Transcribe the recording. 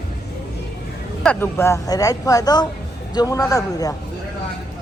ঢুকবা রাইত পায় দাও যমুনাটা ঘুরা।